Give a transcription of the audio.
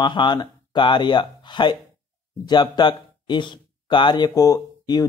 महान कार्य है। जब तक इस कार्य को।